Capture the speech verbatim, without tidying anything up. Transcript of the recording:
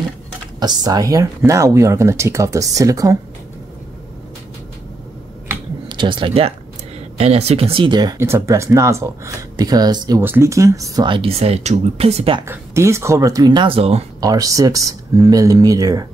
Aside here. Now we are gonna take off the silicone, just like that. And as you can see there, it's a brass nozzle because it was leaking, so I decided to replace it back. These Cobra three nozzle are six millimeter.